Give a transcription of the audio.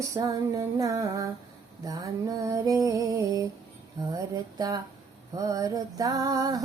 દર્શનના દાન રે, હરતા ફરતા.